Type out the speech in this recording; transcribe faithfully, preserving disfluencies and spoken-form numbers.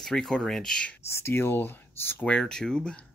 Three quarter inch steel square tube.